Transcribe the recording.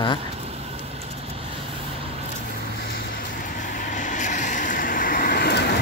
(no speech)